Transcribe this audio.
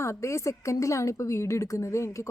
അതേ സെക്കൻഡിലാണ് ഇപ്പോൾ വീഡിയോ എടുക്കുന്നത്. എനിക്ക്.